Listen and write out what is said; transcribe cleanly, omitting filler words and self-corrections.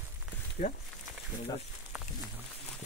¿Qué?